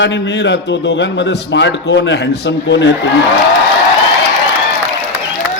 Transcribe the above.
आणि मी राहतो, दोघांमध्ये स्मार्ट कोण आहे, हँडसम कोण आहे तुम्ही.